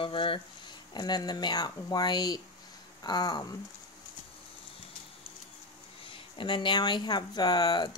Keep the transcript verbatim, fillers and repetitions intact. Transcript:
Over, and then the matte white. Um, and then now I have uh,